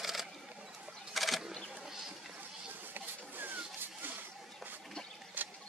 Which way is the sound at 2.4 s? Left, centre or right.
Right.